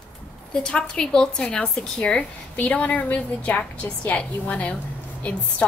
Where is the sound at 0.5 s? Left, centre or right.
Centre.